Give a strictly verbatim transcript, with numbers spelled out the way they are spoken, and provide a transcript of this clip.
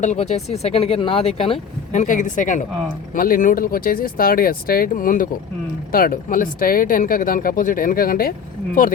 న్యూట్రల్కి వచ్చేసి second gear నాది కానీ వెనక ఇది సెకండ్. మళ్ళీ న్యూట్రల్కి వచ్చేసి third gear straight ముందుకు థర్డ్, మళ్ళీ స్ట్రైట్ వెనక దానికి అపోజిట్ వెనక కంటే ఫోర్త్.